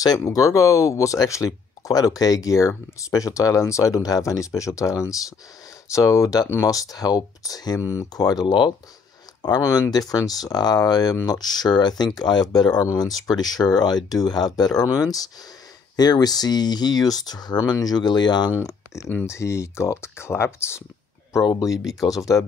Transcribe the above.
Same, Gorgo was actually quite okay gear. Special talents, I don't have any special talents. So that must helped him quite a lot. Armament difference, I am not sure. I think I have better armaments. Pretty sure I do have better armaments. Here we see he used Herman Zhuge Liang and he got clapped. Probably because of that.